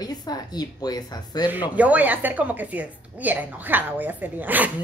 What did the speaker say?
Risa y pues hacerlo. Yo voy a hacer como que si estuviera enojada, voy a hacer ya.